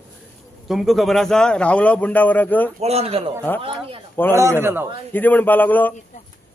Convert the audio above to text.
तुमकां खबर आसा रावलो बुंडा वरक? पळोवन गेलो. हा? पळोवन गेलो. कितें म्हणपा लागलो?